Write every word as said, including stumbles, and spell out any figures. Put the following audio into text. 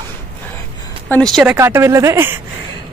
ಮನುಷ್ಯರ ಕಾಟವಿಲ್ಲದೆ.